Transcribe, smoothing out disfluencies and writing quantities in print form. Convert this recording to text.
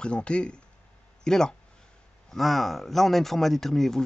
Présenté, il est là. Là, on a une forme indéterminée. Vous le